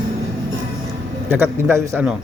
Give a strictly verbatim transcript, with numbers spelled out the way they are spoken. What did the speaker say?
Dagat din tayo sa ano,